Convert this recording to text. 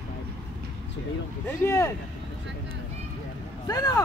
So they don't get Fabian! Center!